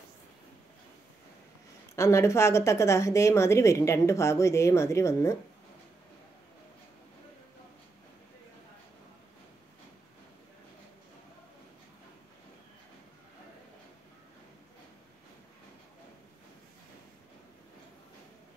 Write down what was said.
ആ നടുഭാഗത്തൊക്കെ ഇതേമാതിരി വരും. രണ്ട് ഭാഗവും ഇതേമാതിരി വന്ന്.